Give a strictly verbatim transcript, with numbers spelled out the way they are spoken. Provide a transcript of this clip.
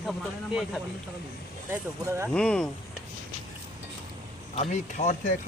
খাবো তো কে খাবে, তাই তো বলে? হুম, আমি খাওয়ার থেকে।